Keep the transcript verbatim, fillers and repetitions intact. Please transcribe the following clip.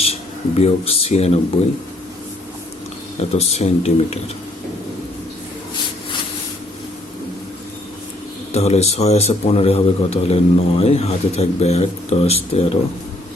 বিয়োগ ছিয়ানব্বই এত সেন্টিমিটার। তাহলে ছয় আছে পনেরো হবে কত হলে নয়, হাতে থাকবে এক, দশ, তেরো।